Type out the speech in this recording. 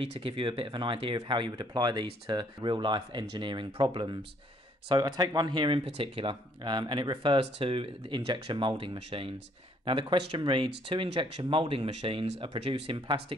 To give you a bit of an idea of how you would apply these to real life engineering problems. So I take one here in particular, and it refers to injection moulding machines. Now the question reads, two injection moulding machines are producing plastic